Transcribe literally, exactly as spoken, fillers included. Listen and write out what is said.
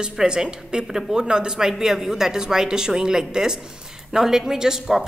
Is present, pip report. Now this might be a view, that is why it is showing like this. Now let me just copy.